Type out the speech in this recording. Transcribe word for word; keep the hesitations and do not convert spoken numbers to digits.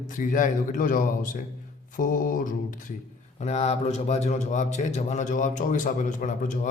Three જાય તો કેટલો જવાબ આવશે? Four root three. અને આ આપણો જબા જેનો જવાબ છે. જબાનો જવાબ ચોવીસ આપેલો છે, પણ આપણો જવાબ.